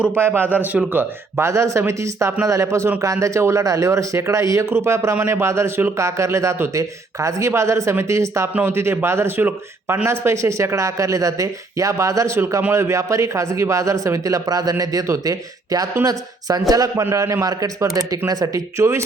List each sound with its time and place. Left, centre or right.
0.1 s a man's voice: right
0.9 s a man's voice: right
17.1 s a man's voice: right
17.4 s speech: right
18.8 s a man's voice: right